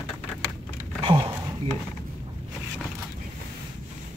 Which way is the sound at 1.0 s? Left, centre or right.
Right.